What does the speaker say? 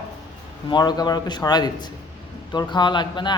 মরগ আবার ওকে সরাই দিচ্ছে, তোর খাওয়া লাগবে না।